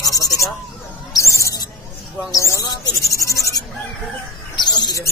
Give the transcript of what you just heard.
Apa? Buang ngono aku.